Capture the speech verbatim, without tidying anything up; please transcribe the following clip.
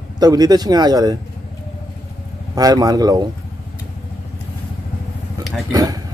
ទៅពីនេះទៅឆ្ងាយអត់ទេប្រហែលប៉ុន្មានគីឡូ ហើយជា?